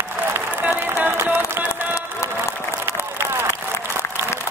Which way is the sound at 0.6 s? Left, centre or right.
Right.